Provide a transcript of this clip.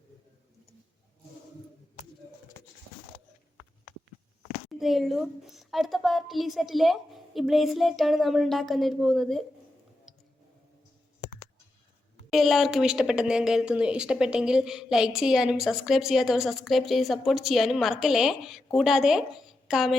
ഇത്രയേ ഉള്ളൂ. അടുത്ത പാർട്ടിൽ ഈ സെറ്റിലെ ഈ ബ്രേസ്ലെറ്റാണ് നമ്മൾ ഉണ്ടാക്കാനായിട്ട് പോകുന്നത്. എല്ലാവർക്കും ഇഷ്ടപ്പെട്ടെന്ന് ഞാൻ കരുതുന്നു. ഇഷ്ടപ്പെട്ടെങ്കിൽ ലൈക്ക് ചെയ്യാനും സബ്സ്ക്രൈബ് ചെയ്യാത്തവർ സബ്സ്ക്രൈബ് ചെയ്ത് സപ്പോർട്ട് ചെയ്യാനും മറക്കല്ലേ. കൂടാതെ കമൻറ്റ്.